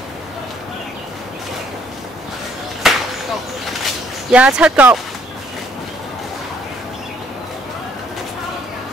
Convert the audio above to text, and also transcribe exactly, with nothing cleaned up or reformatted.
廿七局。